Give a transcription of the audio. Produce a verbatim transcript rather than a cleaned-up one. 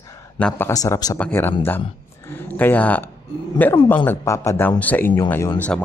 Napakasarap sa pakiramdam. Kaya meron bang nagpapadown sa inyo ngayon sa